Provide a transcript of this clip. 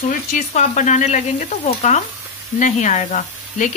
Sweet चीज़ को आप बनाने लगेंगे तो वो काम नहीं आएगा। लेकिन।